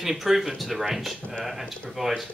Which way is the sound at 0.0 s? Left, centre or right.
Centre.